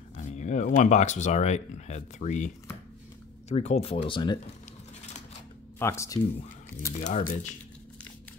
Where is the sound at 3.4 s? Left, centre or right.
Left.